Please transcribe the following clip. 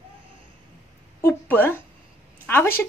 ഉപ്പ് ആവശ്യത്തിന്.